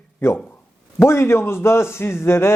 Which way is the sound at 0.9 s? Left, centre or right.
Left.